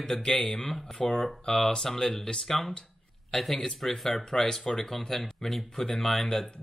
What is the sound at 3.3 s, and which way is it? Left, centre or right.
Speech, centre.